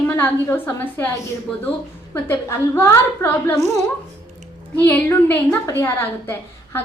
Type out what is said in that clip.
ಆಗಿರೋ ಸಮಸ್ಯೆ ಆಗಿರ್ಬೋದು, ಮತ್ತು ಹಲ್ವಾರು ಪ್ರಾಬ್ಲಮ್ಮು ಈ ಎಳ್ಳುಂಡೆಯಿಂದ ಪರಿಹಾರ ಆಗುತ್ತೆ.